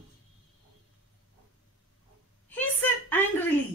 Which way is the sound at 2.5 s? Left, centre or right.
Centre.